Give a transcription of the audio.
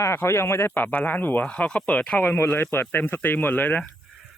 เขายังไม่ได้ปรับ balance หัวเขาเปิดเท่ากันหมดเลย เปิดเต็ม steam หมดเลยนะ